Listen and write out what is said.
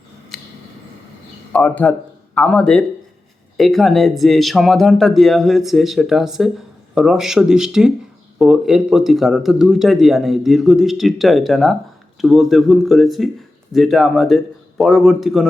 অর্থাৎ আমাদের এখানে যে সমাধানটা দেওয়া হয়েছে সেটা হচ্ছে হ্রস্ব দৃষ্টি ও এর প্রতিকার, অর্থাৎ দুইটাই দেওয়া নেই, দীর্ঘ দৃষ্টিটা এটা না, একটু বলতে ভুল করেছি, যেটা আমাদের পরবর্তী কোনো।